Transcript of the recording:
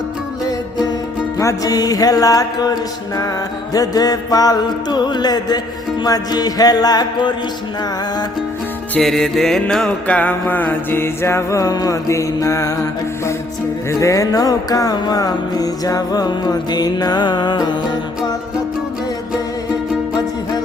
তুলে দে। মাঝি হেলা করিস না, দে দে পাল তুলে দে, মাঝি হেলা করিস না, ছেড়ে দে নৌকা মাঝি যাব মদিনা। একবার ছেড়ে দে নৌকা মামি যাব মদিনা। পাল তুলে দে, মাঝি।